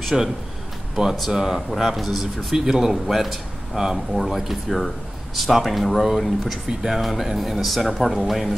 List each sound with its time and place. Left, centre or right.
0.1 s speech: centre
1.3 s speech: centre
2.5 s speech: centre
6.7 s speech: centre
7.0 s speech: centre